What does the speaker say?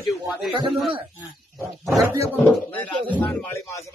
उपाध्यक्ष मैं राजस्थान माली महासभा।